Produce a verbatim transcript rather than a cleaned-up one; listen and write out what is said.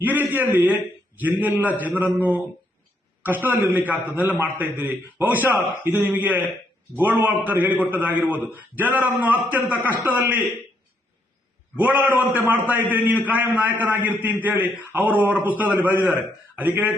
ಈ ರೀತಿಯಲ್ಲಿ ಎಲ್ಲೆಲ್ಲ ಜನರನ್ನು ಕಷ್ಟದಲ್ಲಿರ್ಲಿಕ್ಕೆ ಆಗ್ತದೆಲ್ಲ ಮಾಡ್ತಾ ಇದ್ದೀರಿ. ಬಹುಶಃ ಇದು ನಿಮಗೆ ಗೋಳ್ವಾಲ್ಕರ್ ಹೇಳಿಕೊಟ್ಟದಾಗಿರ್ಬೋದು. ಜನರನ್ನು ಅತ್ಯಂತ ಕಷ್ಟದಲ್ಲಿ ಗೋಳಾಡುವಂತೆ ಮಾಡ್ತಾ ಇದ್ದೀರಿ, ನೀನು ಕಾಯಂ ನಾಯಕನಾಗಿರ್ತಿ ಅಂತ ಹೇಳಿ ಅವರು ಅವರ ಪುಸ್ತಕದಲ್ಲಿ ಬರೆದಿದ್ದಾರೆ. ಅದಕ್ಕೆ.